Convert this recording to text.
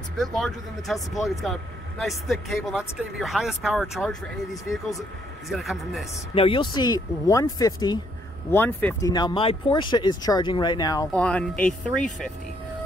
It's a bit larger than the Tesla plug. It's got a nice thick cable. That's going to be your highest power charge for any of these vehicles. Is going to come from this. Now you'll see 150, 150. Now my Porsche is charging right now on a 350.